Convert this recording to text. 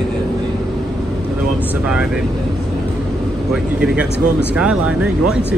Are the ones surviving. But you're going to get to go on the Skyliner. You wanted to,